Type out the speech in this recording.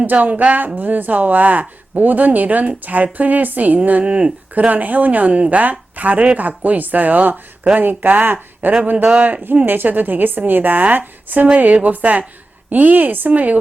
금전과 문서와 모든 일은 잘 풀릴 수 있는 그런 해운년과 달을 갖고 있어요. 그러니까 여러분들 힘내셔도 되겠습니다. 27살, 이 27.